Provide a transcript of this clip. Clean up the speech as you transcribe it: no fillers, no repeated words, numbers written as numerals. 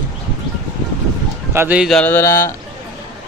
কাজেই যারা যারা